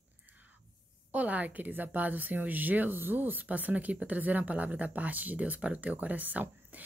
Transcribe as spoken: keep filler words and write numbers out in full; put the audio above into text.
Olá, queridos, a paz do Senhor Jesus, passando aqui para trazer uma palavra da parte de Deus para o teu coração.